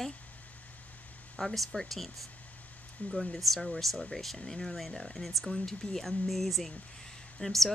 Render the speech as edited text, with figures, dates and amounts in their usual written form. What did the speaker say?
August 14th, I'm going to the Star Wars Celebration in Orlando, and it's going to be amazing. And I'm so